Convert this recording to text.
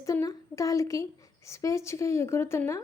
గాలికి స్వేచ్ఛగా ఎగురుతున్న.